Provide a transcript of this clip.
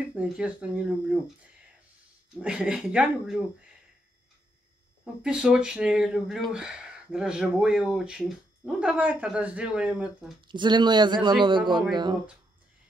Сытное тесто не люблю. Я люблю, ну, песочные, люблю дрожжевое очень. Ну, давай тогда сделаем это. Заливной язык на Новый год, да.